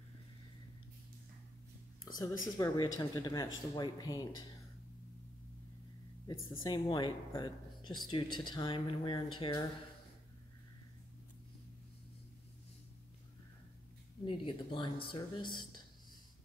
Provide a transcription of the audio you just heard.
So this is where we attempted to match the white paint. It's the same white, but just due to time and wear and tear, I need to get the blind serviced.